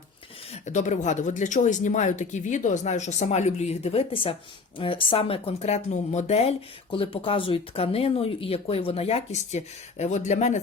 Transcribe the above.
Добре вгадую. От для чого я знімаю такі відео, знаю, що сама люблю їх дивитися, саме конкретну модель, коли показують тканину і якої вона якісті. От для мене.